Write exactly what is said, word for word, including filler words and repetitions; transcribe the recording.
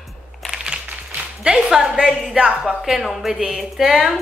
Dei fardelli d'acqua che non vedete.